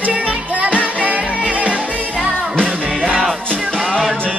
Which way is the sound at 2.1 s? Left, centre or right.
Centre.